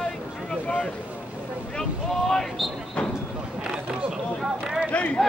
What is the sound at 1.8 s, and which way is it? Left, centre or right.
Boat, centre.